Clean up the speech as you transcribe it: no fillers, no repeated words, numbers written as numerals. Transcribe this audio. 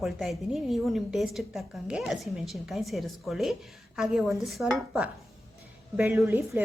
ಹಾಕ್ಕೊಳ್ತಾ ಇದ್ದೀನಿ. ನೀವು ನಿಮ್ಮ ಟೇಸ್ಟಿಗೆ ತಕ್ಕಂಗೆ ಹಸಿಮೆಣ್ಸಿನ್ಕಾಯಿ ಸೇರಿಸ್ಕೊಳ್ಳಿ. ಹಾಗೆ ಒಂದು ಸ್ವಲ್ಪ ಬೆಳ್ಳುಳ್ಳಿ.